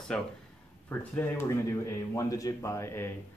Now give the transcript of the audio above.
So for today, we're going to do a one digit by a